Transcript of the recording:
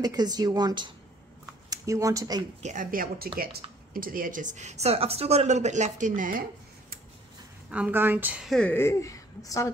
Because you want to be able to get into the edges. So I've still got a little bit left in there. I'm going to start.